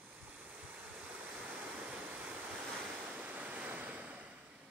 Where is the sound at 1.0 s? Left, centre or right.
Right.